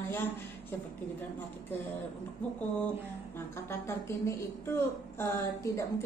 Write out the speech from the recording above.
Ya, seperti di dalam artikel untuk buku. Nah, kata terkini itu tidak mungkin.